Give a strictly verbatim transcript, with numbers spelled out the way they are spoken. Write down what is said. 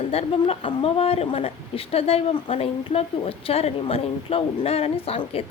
సందర్భంలో అమ్మవారు మన ఇష్టదైవం మన ఇంట్లోకి వచ్చారని, మన ఇంట్లో ఉన్నారని సంకేతం.